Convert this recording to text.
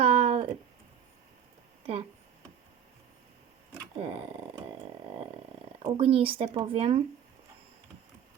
Te ogniste, powiem.